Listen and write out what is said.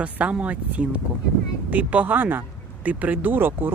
Про самооцінку. Ти погана, ти придурок.